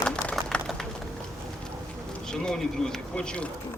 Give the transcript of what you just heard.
Шановні друзі, хочу